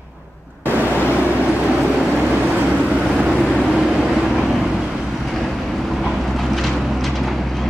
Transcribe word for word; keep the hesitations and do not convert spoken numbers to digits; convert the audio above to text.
(no speech)